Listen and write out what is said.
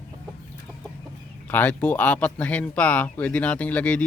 Kahit po apat na hen pa, pwede nating ilagay dito.